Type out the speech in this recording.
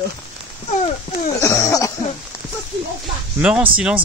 Meurs en silence.